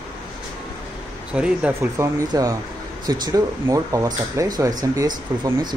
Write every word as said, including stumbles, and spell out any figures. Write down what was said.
Sorry, the full form is uh, switched mode power supply. So S M P S full form is.